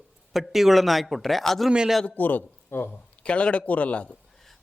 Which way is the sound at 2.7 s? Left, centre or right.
Left.